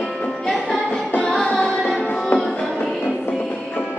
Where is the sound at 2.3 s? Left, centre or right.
Centre.